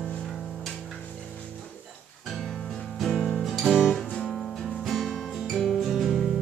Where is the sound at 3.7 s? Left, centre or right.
Left.